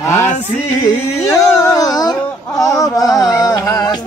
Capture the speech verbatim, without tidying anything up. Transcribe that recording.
हाँसियो अब।